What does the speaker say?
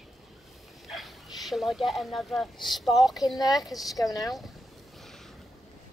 Shall I get another spark in there because it's going out?